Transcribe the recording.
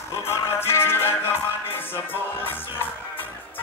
Woman, I treat you like a man is supposed to.